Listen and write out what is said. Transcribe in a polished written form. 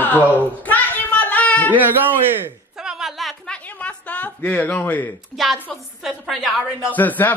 Close. Can I end my live? Yeah, go ahead. Tell about my live. Can I end my stuff? Yeah, go ahead. Y'all, this was a successful prank. Y'all already know. Successful.